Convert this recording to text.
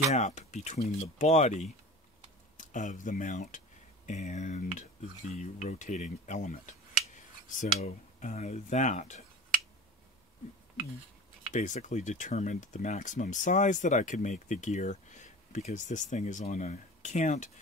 Gap between the body of the mount and the rotating element. So that basically determined the maximum size that I could make the gear, because this thing is on a cant.